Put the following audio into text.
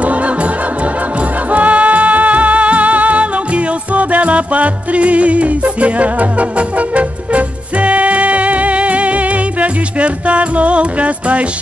Falam que eu sou Bela Patrícia, sempre a despertar loucas paixões.